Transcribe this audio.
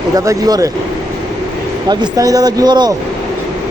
এই দাদা কি করে? পাকিস্তানি দাদা কি করো?